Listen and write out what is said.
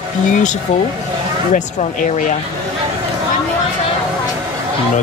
Beautiful restaurant area.